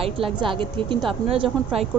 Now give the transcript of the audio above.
লাগছে আগের থেকে, কিন্তু আপনারা যখন ট্রাই করবেন।